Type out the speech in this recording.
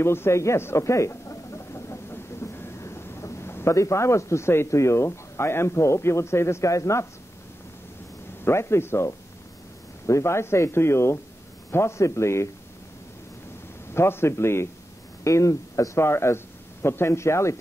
You will say, yes, okay. But if I was to say to you, I am Pope, you would say this guy is nuts. Rightly so. But if I say to you, possibly, in as far as potentiality,